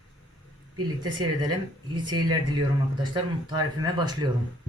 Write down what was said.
Birlikte seyredelim. İyi seyirler diliyorum arkadaşlar. Tarifime başlıyorum.